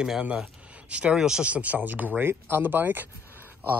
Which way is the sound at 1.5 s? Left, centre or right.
Right.